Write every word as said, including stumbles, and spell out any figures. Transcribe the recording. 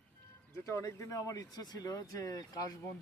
যেটা অনেক দিনে আমার ইচ্ছে ছিল যে কাশবন।